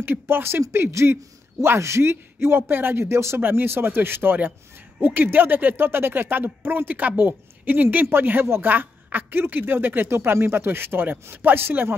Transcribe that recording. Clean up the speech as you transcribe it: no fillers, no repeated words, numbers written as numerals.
Que possa impedir o agir e o operar de Deus sobre a minha e sobre a tua história. O que Deus decretou está decretado, pronto e acabou. E ninguém pode revogar aquilo que Deus decretou para mim e para a tua história. Pode se levantar.